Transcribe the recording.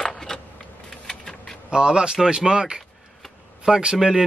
Oh, that's nice, Mark. Thanks a million.